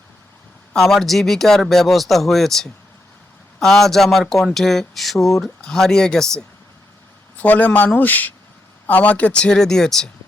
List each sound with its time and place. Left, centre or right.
0.7 s speech: centre
7.3 s a man's voice: left